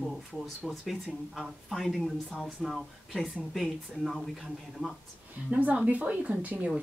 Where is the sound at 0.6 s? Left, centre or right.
Centre.